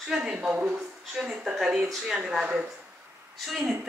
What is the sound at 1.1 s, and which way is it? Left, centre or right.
Speech, centre.